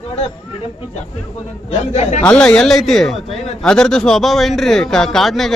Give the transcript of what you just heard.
ಅಲ್ಲ, ಎಲ್ಲೈತಿ ಅದರದ್ದು ಸ್ವಭಾವ ಏನ್ರಿ ಕಾಡ್ನ್ಯಾಗ?